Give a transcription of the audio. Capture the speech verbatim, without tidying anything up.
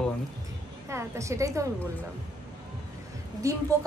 আমি। হ্যাঁ, তা সেটাই তো আমি বললাম। ডিম পোকা।